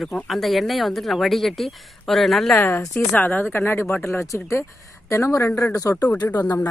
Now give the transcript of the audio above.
இருக்கும். அந்த எண்ணெயை வந்துட்டு நான் வடிகட்டி ஒரு நல்ல சீசா, அதாவது கண்ணாடி பாட்டிலில் வச்சுக்கிட்டு தினமும் ரெண்டு ரெண்டு சொட்டு விட்டுட்டு வந்தோம்னா.